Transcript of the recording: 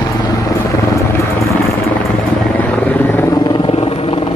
(no speech)